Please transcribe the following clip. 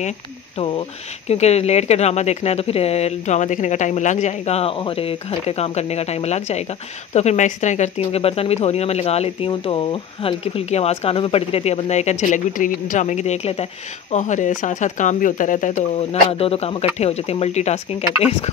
हैं। तो क्योंकि लेट के ड्रामा देखना है तो फिर ड्रामा देखने का टाइम लग जाएगा और घर के काम करने का टाइम लग जाएगा। तो फिर मैं इसी तरह करती हूँ कि बर्तन भी धो रही हूँ मैं लगा लेती हूँ, तो हल्की फुल्की आवाज़ कानों में पड़ती रहती है, बंदा एक झलक भी टीवी ड्रामे की देख लेता है और साथ साथ काम भी होता रहता है, तो ना दो दो काम इकट्ठे हो जाते हैं, मल्टीटास्किंग कहते हैं इसको।